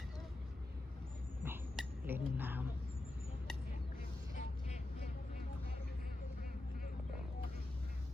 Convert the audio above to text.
นี่เล่นน้ำ